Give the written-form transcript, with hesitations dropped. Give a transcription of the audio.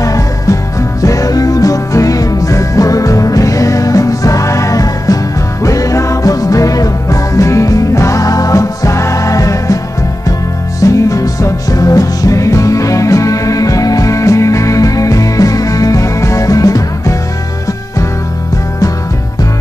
To tell you the things that were inside when I was left on the outside. Seems such a shame.